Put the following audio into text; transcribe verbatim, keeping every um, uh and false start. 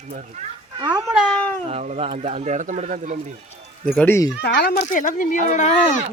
ஆமாடா. அவ்வளோதான், அந்த அந்த இடத்த மட்டும் தான் தின்ன முடியும். இந்த கடி. தாழ மரத்தை எல்லாத்தையும் திம்பியோடா.